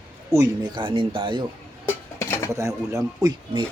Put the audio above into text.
Uy, may kanin tayo. Meron ba tayong ulam? Uy, may